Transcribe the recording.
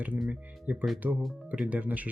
І по итогу прийде в наше.